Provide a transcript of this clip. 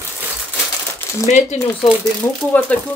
Mėtinių saldainukų, va tokių.